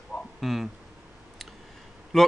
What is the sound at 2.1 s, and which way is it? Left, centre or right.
Speech, centre.